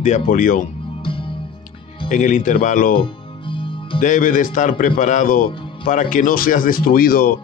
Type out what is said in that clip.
de Apolión. En el intervalo, debe de estar preparado para que no seas destruido